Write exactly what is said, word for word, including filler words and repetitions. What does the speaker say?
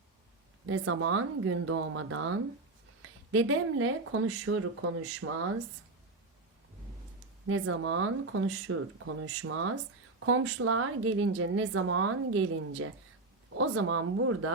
Ne zaman? Gün doğmadan. Dedemle konuşur konuşmaz. Ne zaman konuşur konuşmaz. Komşular gelince, ne zaman gelince. O zaman burada.